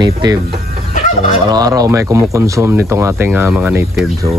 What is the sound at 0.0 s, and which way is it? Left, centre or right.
Speech, centre.